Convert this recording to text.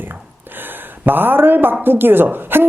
돼요. 말을 바꾸기 위해서.